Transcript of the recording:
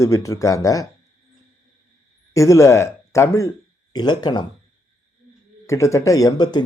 பெற்றிருக்காங்க. இதில் தமிழ் இலக்கணம் கிட்டத்தட்ட 85.